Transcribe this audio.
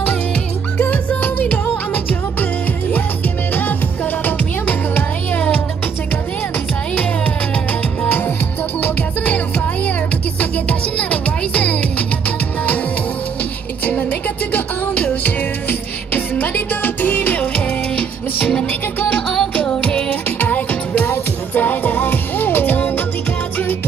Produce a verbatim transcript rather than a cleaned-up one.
Cause all we know I'ma jump in. Yes, give it up. 걸어봐 위험 like a lion. 눈빛에 거대한 desire. 더 부어 gasoline on fire. 불길 속에 다시 날아 rising. 잊지마 내가 두고 온 those shoes. 무슨 말이 더 필요해? 무심한 내가 걸어온 거리. I got to ride till I die die. 더 높이 가줄.